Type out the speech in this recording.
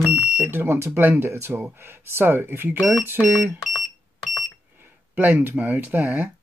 It didn't want to blend it at all. So if you go to blend mode there,